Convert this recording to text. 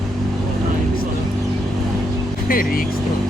রিক্স তো।